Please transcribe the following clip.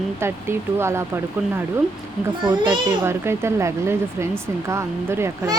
1:30, 2 అలా పడుకున్నాడు. ఇంకా 4:30 వరకు అయితే లెగలేదు ఫ్రెండ్స్. ఇంకా అందరూ ఎక్కడ.